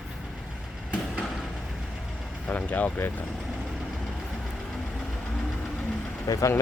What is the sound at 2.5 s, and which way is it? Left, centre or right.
Speech, left.